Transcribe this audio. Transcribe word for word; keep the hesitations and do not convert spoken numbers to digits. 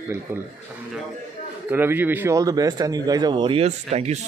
बिल्कुल। तो Ravi ji, wish you all the best and you guys are warriors. Thank you.